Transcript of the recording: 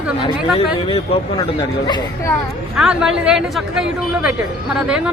మీ మీద కోపం ఉన్నట్టుంది అడిగి. అది మళ్ళీ ఇదేంటి చక్కగా యూట్యూబ్ లో పెట్టాడు. మరి అదేందో.